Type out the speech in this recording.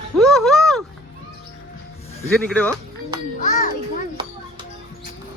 इकडे बघ.